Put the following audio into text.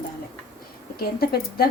ఉండాలి. ఇక ఎంత పెద్దగా.